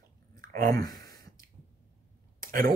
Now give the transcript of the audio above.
I don't